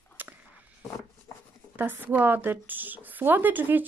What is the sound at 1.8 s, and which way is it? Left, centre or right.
Speech, right.